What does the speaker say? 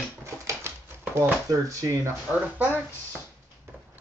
12-13 Artifacts.